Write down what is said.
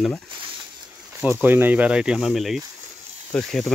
में और कोई नई वैरायटी हमें मिलेगी। तो इस खेत में।